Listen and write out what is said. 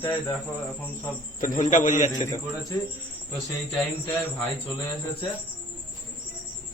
তাই দেখো এখন সব তো ঘন্টা বাজে যাচ্ছে তো। করেছি, তো সেই টাইমটায় ভাই চলে এসেছে।